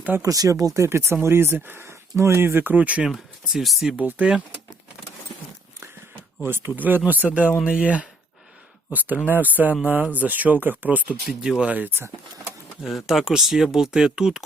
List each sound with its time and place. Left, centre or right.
0.2 s speech: right
0.9 s speech: right
3.1 s speech: centre
3.9 s speech: centre
6.4 s speech: right
11.3 s speech: centre
11.7 s speech: right
12.8 s speech: centre